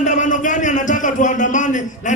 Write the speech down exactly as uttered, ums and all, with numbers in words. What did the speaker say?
Maandamano gani anataka tuandamane na?